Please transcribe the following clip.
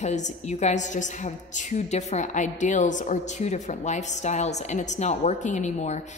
You guys just have two different ideals or two different lifestyles and it's not working anymore.